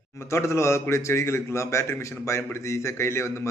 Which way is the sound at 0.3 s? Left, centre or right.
Left.